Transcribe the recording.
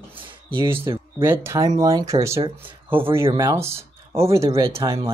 Use the red timeline cursor, hover your mouse over the red timeline.